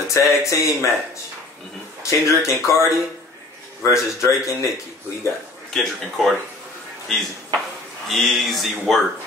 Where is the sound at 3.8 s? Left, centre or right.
Left.